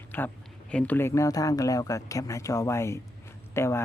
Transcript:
ครับ เห็นตัวเลขแนวทางกันแล้วก็แคปหน้าจอไว้ แต่ว่า